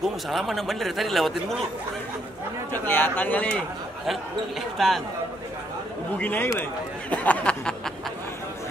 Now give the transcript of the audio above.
Gue mau salaman sama dari tadi lewatin mulu. Kelihatan kali. Hah? Kelihatan. Hubungin aja, Bang.